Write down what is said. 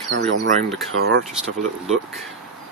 Carry on round the car, just have a little look.